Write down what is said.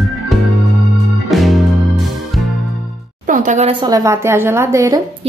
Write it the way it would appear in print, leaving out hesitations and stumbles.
Pronto, agora é só levar até a geladeira e